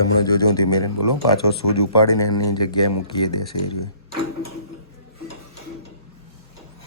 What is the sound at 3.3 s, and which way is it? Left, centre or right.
Speech, left.